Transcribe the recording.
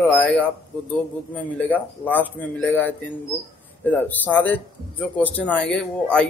आएगा आपको दो बुक में मिलेगा, लास्ट में मिलेगा तीन बुक। इधर सारे जो क्वेश्चन आएंगे वो।